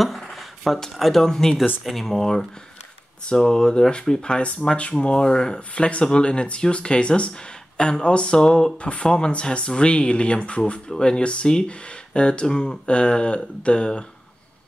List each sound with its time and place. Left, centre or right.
0.0 s speech: centre